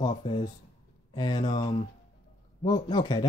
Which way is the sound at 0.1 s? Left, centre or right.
Left.